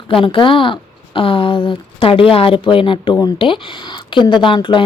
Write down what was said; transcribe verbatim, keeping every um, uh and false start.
కనుక తడి ఆరిపోయినట్టు ఉంటే కింద దాంట్లో.